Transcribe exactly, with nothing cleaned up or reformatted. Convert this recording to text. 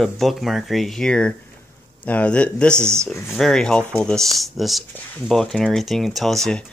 A bookmark right here. Uh, th this is very helpful, this, this book and everything. It tells you.